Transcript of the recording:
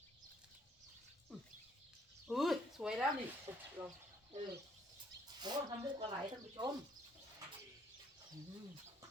อุ้ยสวยแล้วนี่เราเออ โอ้น้ำมูกก็ไหลท่านผู้ชม